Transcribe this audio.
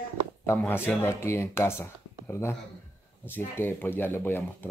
Estamos haciendo aquí en casa, ¿verdad? Así que pues ya les voy a mostrar.